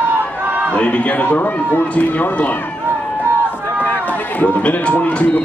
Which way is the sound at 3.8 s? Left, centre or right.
Left.